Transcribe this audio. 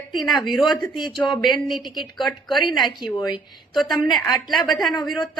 વ્યક્તિના વિરોધથી જો બેનની ટિકિટ કટ કરી નાખી હોય તો તમને આટલા બધાનો વિરોધ.